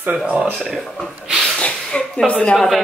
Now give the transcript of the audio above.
So ein Arsch, ey. Wir müssen nachher.